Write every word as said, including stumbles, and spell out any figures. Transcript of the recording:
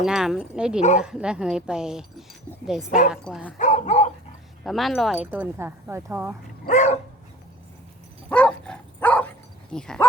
น้ำในดินระเหยไป ได้สากว่า ประมาณร้อยต้นค่ะร้อยทอ นี่ค่ะ